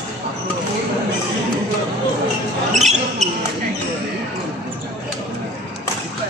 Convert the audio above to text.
இப்ப.